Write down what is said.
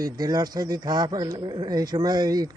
দেলোয়ার সাইদি থাকা এই সময়।